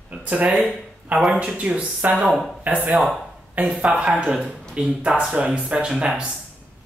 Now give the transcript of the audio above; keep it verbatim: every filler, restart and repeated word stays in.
Today, I will introduce Sanlong S L A five hundred industrial inspection lamps.